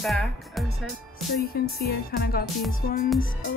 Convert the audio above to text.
Back of his head. So you can see I kind of got these ones a